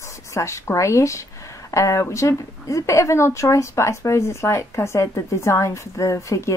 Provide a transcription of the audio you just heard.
slash greyish, which is a bit of an odd choice, but I suppose it's like I said, the design for the figure.